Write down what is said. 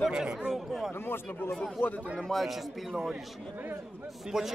Не можна було виходити, не маючи спільного рішення.